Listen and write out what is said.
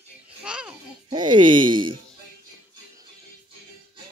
Hey.